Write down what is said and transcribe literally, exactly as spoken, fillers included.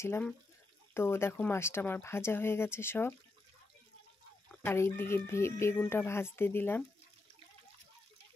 ছিলাম। তো দেখো মাছটা আমার ভাজা হয়ে গেছে সব। আর এইদিকে বেগুনটা ভাজতে দিলাম।